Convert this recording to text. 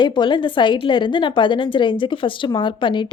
அதே போல் இந்த சைடில் இருந்து நான் 15.5 இன்ச்சுக்கு ஃபஸ்ட்டு மார்க் பண்ணிவிட்டு.